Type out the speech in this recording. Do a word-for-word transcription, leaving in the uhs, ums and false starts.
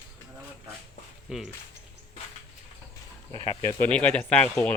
แล้วก็ตัด อืม นะครับ เดี๋ยวตัวนี้ก็จะสร้างโครง